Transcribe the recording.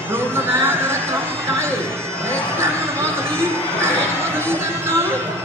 រោមណាទៅត្រង់ដៃហើយស្ដាំរបស់សាលីតែរបស់សាលីតែម្ដង។